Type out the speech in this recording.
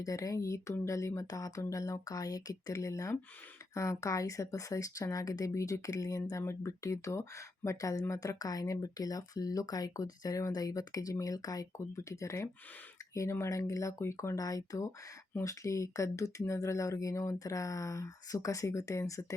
ಈ ತುಂಡಲ್ಲಿ ಮತ್ತು ಆ ತುಂಡಲ್ಲಿ ನಾವು ಕಾಯೇ ಕಿತ್ತಿರಲಿಲ್ಲ. ಕಾಯಿ ಸ್ವಲ್ಪ ಸೈಜ್ ಚೆನ್ನಾಗಿದೆ, ಬೀಜಕ್ಕಿರಲಿ ಅಂತ ಅಂದ್ಬಿಟ್ಟು ಬಿಟ್ಟಿದ್ದು. ಬಟ್ ಅಲ್ಲಿ ಮಾತ್ರ ಕಾಯಿನೇ ಬಿಟ್ಟಿಲ್ಲ, ಫುಲ್ಲು ಕಾಯಿ ಕೂದಿದ್ದಾರೆ. ಒಂದು 50 kg ಮೇಲೆ ಕಾಯಿ ಕೂದ್ಬಿಟ್ಟಿದ್ದಾರೆ. ಏನು ಮಾಡೋಂಗಿಲ್ಲ, ಕುಯ್ಕೊಂಡಾಯಿತು. ಮೋಸ್ಟ್ಲಿ ಕದ್ದು ತಿನ್ನೋದ್ರಲ್ಲಿ ಅವ್ರಿಗೇನೋ ಒಂಥರ ಸುಖ ಸಿಗುತ್ತೆ ಅನಿಸುತ್ತೆ.